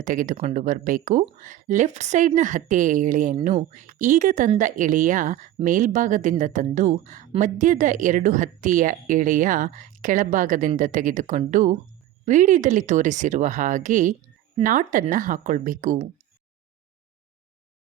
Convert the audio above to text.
ತೆಗೆದುಕೊಂಡು ಬರಬೇಕು. ಲೆಫ್ಟ್ ಸೈಡ್ನ ಹತ್ತಿಯ ಎಳೆಯನ್ನು ಈಗ ತಂದ ಎಳೆಯ ಮೇಲ್ಭಾಗದಿಂದ ತಂದು ಮಧ್ಯದ ಎರಡು ಹತ್ತಿಯ ಎಳೆಯ ಕೆಳಭಾಗದಿಂದ ತೆಗೆದುಕೊಂಡು ವಿಡಿಯೋದಲ್ಲಿ ತೋರಿಸಿರುವ ಹಾಗೆ ನಾಟನ್ನು ಹಾಕ್ಕೊಳ್ಬೇಕು.